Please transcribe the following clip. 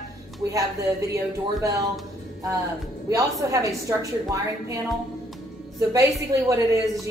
We have the video doorbell. We also have a structured wiring panel. So basically what it is, is you